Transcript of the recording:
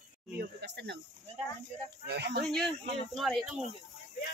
Bio bekas tanam. Yo, yo, keluar ya kamu.